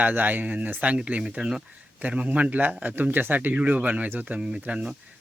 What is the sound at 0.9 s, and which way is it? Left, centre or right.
Speech, right.